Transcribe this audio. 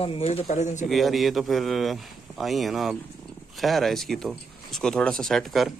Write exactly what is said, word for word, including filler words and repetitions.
मुझे तो पहले दिन से। क्योंकि यार ये तो फिर आई है ना, खैर है इसकी तो, उसको थोड़ा सा सेट कर।